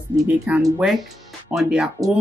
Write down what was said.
They can work on their own.